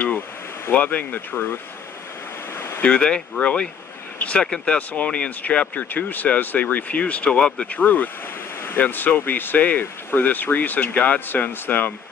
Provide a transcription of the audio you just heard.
Loving the truth. Do they? Really? 2 Thessalonians chapter 2 says they refuse to love the truth and so be saved. For this reason, God sends them